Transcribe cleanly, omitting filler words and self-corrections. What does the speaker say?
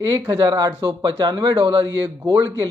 $1895 ये गोल्ड के।